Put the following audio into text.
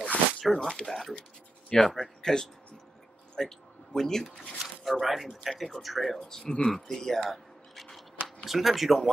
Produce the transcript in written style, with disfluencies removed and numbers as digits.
Turn off the battery. Yeah. Right? Because like when you are riding the technical trails, sometimes you don't want.